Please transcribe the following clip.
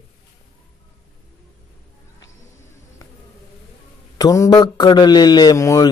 துன்பக்கடலிலே மூழ்கி.